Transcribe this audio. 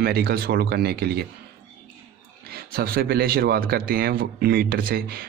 Numerical solve करने के लिए। सबसे पहले शुरुआत करते हैं मीटर से।